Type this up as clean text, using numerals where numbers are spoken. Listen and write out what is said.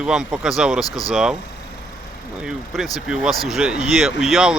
Вам показав, розказав. Ну і в принципі у вас вже є уявлення.